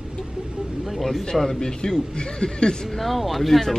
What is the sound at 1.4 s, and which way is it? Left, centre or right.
A man's voice, centre.